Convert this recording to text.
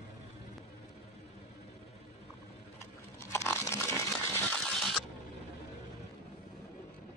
(no speech)